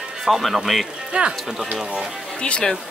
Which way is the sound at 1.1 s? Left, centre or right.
Right.